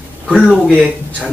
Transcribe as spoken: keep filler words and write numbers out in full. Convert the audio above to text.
근로계획.